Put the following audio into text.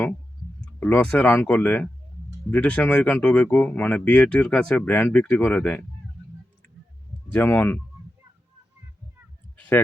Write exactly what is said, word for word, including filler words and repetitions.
লসে রান করলে British American tobacco মানে বিএটির কাছে ব্র্যান্ড বিক্রি করে দেয়, যেমন। শেখ।